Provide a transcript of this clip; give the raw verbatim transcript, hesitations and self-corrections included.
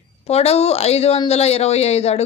పొడవు ఐదు వందల ఇరవై ఐదు అడుగులు.